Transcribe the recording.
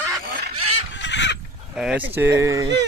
SC.